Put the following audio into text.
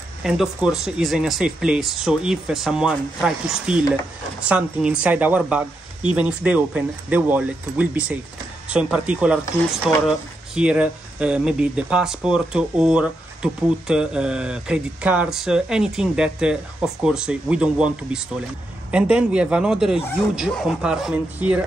And of course is in a safe place, so if someone try to steal something inside our bag, even if they open, the wallet will be saved. So in particular to store here maybe the passport, or to put credit cards, anything that of course we don't want to be stolen. And then we have another huge compartment here.